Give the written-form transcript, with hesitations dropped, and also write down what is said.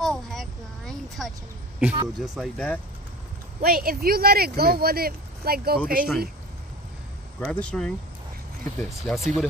Oh, heck no, I ain't touching it. So just like that. Wait, if you let it go, would it like go crazy? Hold the string. Grab the string. Look at this. Y'all see what it